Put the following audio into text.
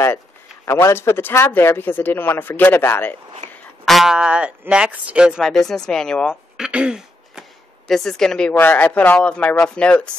But I wanted to put the tab there because I didn't want to forget about it. Next is my business manual. This is going to be where I put all of my rough notes.